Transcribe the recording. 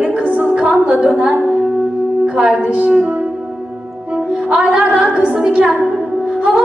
Kızıl kanla dönen kardeşim. Aylardan Kasım iken hava